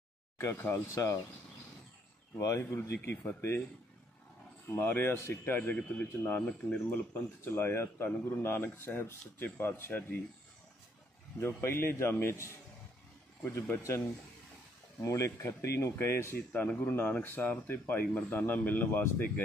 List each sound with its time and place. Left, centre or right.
0.4 s speech: left
2.3 s speech: left
3.0 s speech: left
4.6 s speech: left
7.4 s speech: left
11.3 s speech: left
15.0 s speech: left